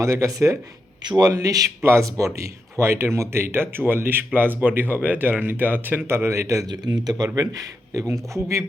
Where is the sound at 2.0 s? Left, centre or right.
Right.